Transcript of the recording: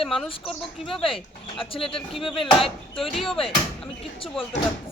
মানুষ করব কিভাবে আর ছেলেটার কিভাবে লাইফ তৈরি হবে আমি কিচ্ছু বলতে পারছি।